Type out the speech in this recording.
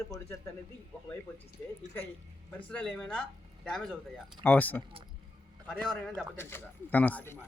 పొడి చెత్త అనేది ఒకవైపు వచ్చిస్తే ఇంకా ఈ పరిసరాలు ఏమైనా డ్యామేజ్ అవుతాయా? అవసరం. పర్యావరణం ఏమైనా దెబ్బతింటుందా? తన. అది మా.